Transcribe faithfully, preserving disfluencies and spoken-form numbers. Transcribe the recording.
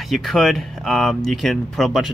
You could. Um, you can put a bunch of